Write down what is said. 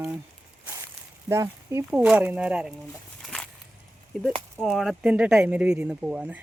ഇതാ ഈ പൂവ് അറിയുന്നവരങ്ങുണ്ട്. ഇത് ഓണത്തിന്റെ ടൈമിൽ വിരിയുന്ന പൂവാണ്.